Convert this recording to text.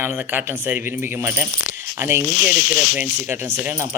அந்த cotton sorry விரும்பிக்க மாட்டேன். ஆனால் இங்கே எடுக்கிற ஃபேன்சி காட்டன் சாரியை நான்.